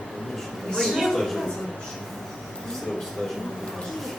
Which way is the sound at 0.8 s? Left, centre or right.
Centre.